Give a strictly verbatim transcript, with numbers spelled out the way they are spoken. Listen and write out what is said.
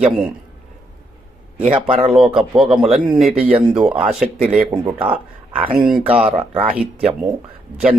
ఇహ పరలోక భోగములన్నిటి యందు ఆసక్తి లేకుండుట, అహంకార రాహిత్యము, జన్మ.